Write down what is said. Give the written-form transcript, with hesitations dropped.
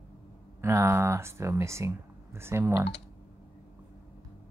Nah, still missing the same one.